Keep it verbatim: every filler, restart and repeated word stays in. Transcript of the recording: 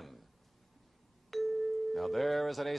Now there is an ace.